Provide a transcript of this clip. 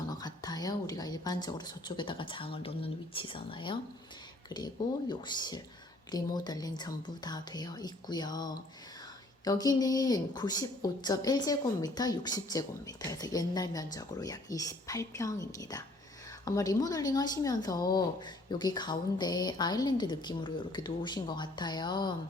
것 같아요. 우리가 일반적으로 저쪽에다가 장을 놓는 위치잖아요. 그리고 욕실, 리모델링 전부 다 되어 있고요. 여기는 95.1제곱미터, 60제곱미터에서 옛날 면적으로 약 28평입니다. 아마 리모델링 하시면서 여기 가운데 아일랜드 느낌으로 이렇게 놓으신 것 같아요.